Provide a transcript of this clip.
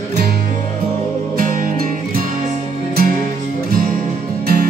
O que mais que pretende fazer?